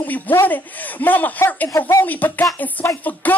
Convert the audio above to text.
We wouldn't. Mama hurt and her only begotten swipe for good.